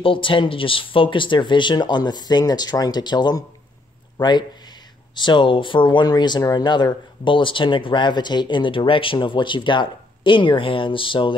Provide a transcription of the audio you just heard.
People tend to just focus their vision on the thing that's trying to kill them, right? So for one reason or another, bullets tend to gravitate in the direction of what you've got in your hands, so